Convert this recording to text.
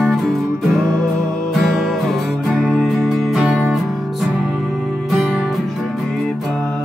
Tout donner. Si je n'ai pas.